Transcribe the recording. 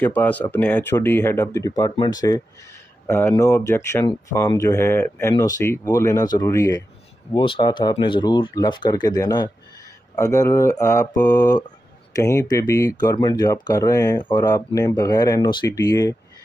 के पास अपने HOD, head of the department से no objection form जो है, NOC, वो लेना ज़रूरी है। वो साथ आपने ज़रूर लफ़ करके देना है। अगर आप कहीं पे भी गवर्नमेंट जॉब कर रहे हैं और आपने बग़ैर NOC दिए।